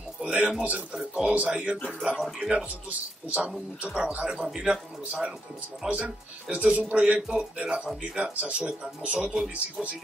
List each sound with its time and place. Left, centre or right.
0.2 s a sound: centre
0.6 s speech: right
0.9 s speech: centre
1.3 s speech: right
2.1 s speech: centre
2.5 s speech: right